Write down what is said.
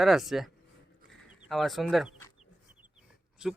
સરસ છે. આવા સુંદર.